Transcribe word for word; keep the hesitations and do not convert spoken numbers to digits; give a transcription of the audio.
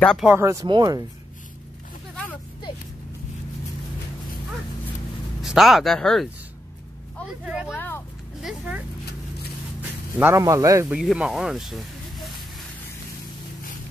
That part hurts more. Because I'm a stick. Stop, that hurts. Oh, this hurt. Wow. This hurt? Not on my legs, but you hit my arm, so.